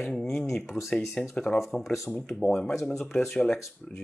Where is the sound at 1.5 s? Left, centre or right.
Left.